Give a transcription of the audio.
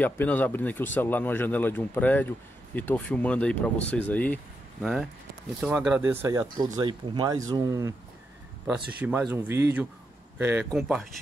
Apenas abrindo aqui o celular numa janela de um prédio e tô filmando aí para vocês aí, né? Então agradeço aí a todos aí por mais um, para assistir mais um vídeo. Compartilhe.